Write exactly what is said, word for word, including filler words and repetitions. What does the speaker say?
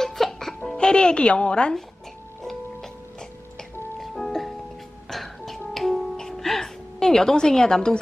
해리에게 영어란? 여동생이야, 남동생?